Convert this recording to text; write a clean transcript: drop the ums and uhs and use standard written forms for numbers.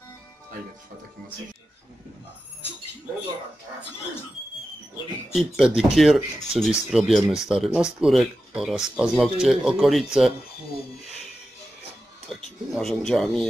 A ile trwa taki masaż? I pedicure, czyli skrobiemy stary naskórek oraz paznokcie, okolice takimi narzędziami.